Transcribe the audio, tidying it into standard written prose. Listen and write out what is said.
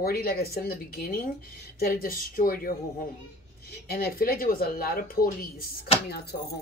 Like I said in the beginning, that it destroyed your whole home. And I feel like there was a lot of police coming out to a home.